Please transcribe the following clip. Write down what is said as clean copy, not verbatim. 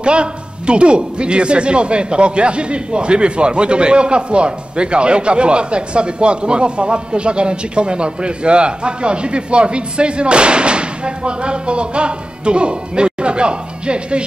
Du, R$26,90. Qual que é? Gibiflor. Gibiflor, muito bem. O Eucafloor. Vem cá, Gente, Eucafloor. Eucatex, sabe quanto? Não vou falar porque eu já garanti que é o menor preço. Ah. Aqui, ó, Gibiflor, R$26,90. Metro quadrado, colocar Du. Muito bem. Cá, ó. Gente, tem